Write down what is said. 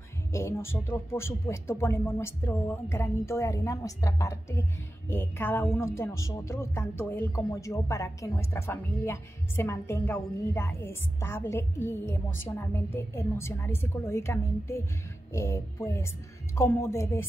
Nosotros, por supuesto, ponemos nuestro granito de arena, nuestra parte, cada uno de nosotros, tanto él como yo, para que nuestra familia se mantenga unida, estable y emocional y psicológicamente, pues como debe.